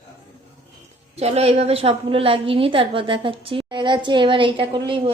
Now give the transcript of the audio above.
চলো এইভাবে সবগুলো লাগিয়ে নিই, তারপর দেখাচ্ছি। হয়ে গেছে, এবার এইটা করলেই হয়ে।